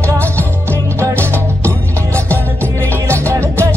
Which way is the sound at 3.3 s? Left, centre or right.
Right.